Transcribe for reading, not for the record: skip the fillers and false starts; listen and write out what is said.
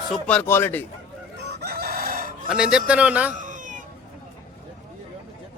Super quality. అన్న, ఎంత చెప్తాను అన్న?